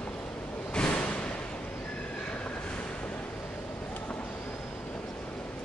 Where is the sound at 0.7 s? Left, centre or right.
Left.